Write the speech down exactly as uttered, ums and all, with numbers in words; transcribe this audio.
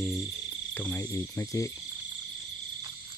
ตรงไหนอีกเมื่อกี้